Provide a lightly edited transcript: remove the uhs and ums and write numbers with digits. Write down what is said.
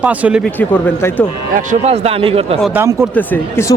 5 হলে বিক্রি করবেন, তাই তো? 105 দামই করতেছে। ও, দাম করতেছে কিছু।